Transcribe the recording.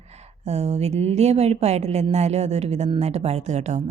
വലിയ പഴുപ്പായിട്ടില്ല, എന്നാലും അതൊരു വിധം നന്നായിട്ട് പഴുത്ത് കേട്ടോ.